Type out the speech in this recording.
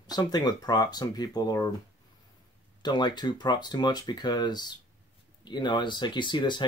Something with props, some people don't like two props too much because, you know, it's like you see this.